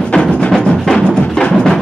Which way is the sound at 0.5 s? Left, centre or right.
Centre.